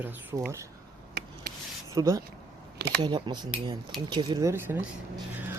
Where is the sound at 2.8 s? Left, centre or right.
Right.